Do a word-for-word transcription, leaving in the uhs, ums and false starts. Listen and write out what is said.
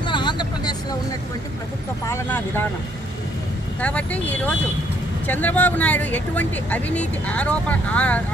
మన ఆంధ్రప్రదేశ్లో ఉన్నటువంటి ప్రభుత్వ పాలనా విధానం. కాబట్టి ఈరోజు చంద్రబాబు నాయుడు ఎటువంటి అవినీతి ఆరోపణ.